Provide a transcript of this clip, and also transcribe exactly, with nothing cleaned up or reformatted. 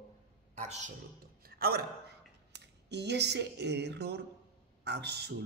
absoluto. Ahora, y ese error absoluto.